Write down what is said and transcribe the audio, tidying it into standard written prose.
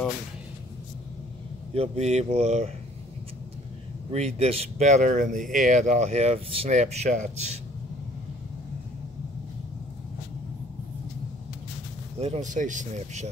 You'll be able to read this better in the ad. I'll have snapshots. They don't say snapshot.